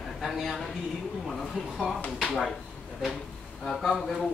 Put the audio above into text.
Ta nghe nó hy hữu nhưng mà nó không có buồn cười. Có một cái vụ.